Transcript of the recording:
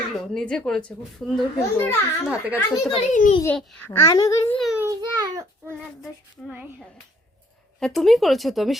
এগুলো নিজে করেছে, খুব সুন্দর কিন্তু, খুব সুন্দর হাতে কাজ করতে পারে। নিজে আমি করেছি নিজে, আর ওনার দোষ নয় হবে। হ্যাঁ, তুমি করেছো তো, আমি।